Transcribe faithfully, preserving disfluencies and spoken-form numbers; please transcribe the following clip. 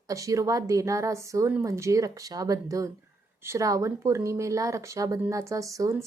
आशीर्वाद देणारा सण म्हणजे रक्षाबंधन. श्रावण पौर्णिमेला रक्षाबंधनाचा सण.